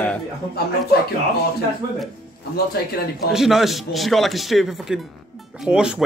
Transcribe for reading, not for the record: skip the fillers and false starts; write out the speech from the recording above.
I'm not taking part in. I'm not taking any part. She's not, she's got like a stupid fucking horse.